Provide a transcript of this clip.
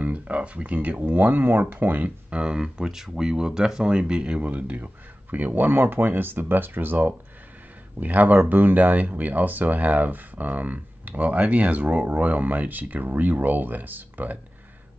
And if we can get one more point, which we will definitely be able to do. If we get one more point, it's the best result. We have our boon die. We also have, well, Ivy has Royal Might. She could re-roll this, but